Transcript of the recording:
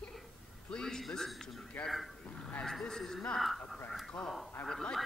Please listen to me carefully, as this is not a prank call. I would like